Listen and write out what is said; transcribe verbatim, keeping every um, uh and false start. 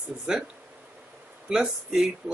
Z plus eight.